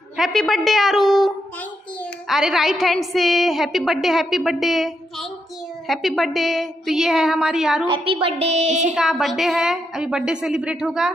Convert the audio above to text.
Happy birthday Aaru. Thank you. अरे right hand से happy birthday, happy birthday, Thank you. Happy birthday. तो ये है हमारी आरू, हैप्पी बर्थडे। इसी का बर्थडे है, अभी बर्थडे सेलिब्रेट होगा।